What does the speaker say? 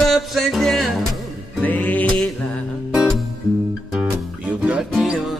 Upside down, Layla. You've got me on.